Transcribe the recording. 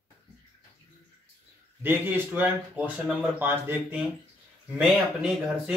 देखिए student, question number 5 देखते हैं। मैं अपने घर से